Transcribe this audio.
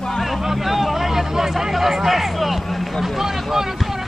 Salta lo stesso!